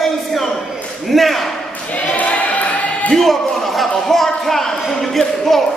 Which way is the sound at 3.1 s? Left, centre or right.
Centre.